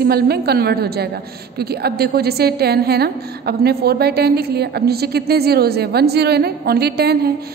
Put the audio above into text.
में कन्वर्ट हो जाएगा। क्योंकि अब देखो जैसे 10 है ना, अब हमने 4/10 लिख लिया, अब नीचे कितने जीरोज़ है, 1 0 है ना, ओनली 10 है।